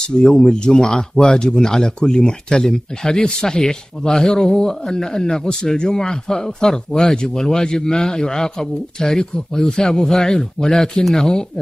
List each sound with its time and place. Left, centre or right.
0.3 s speech: centre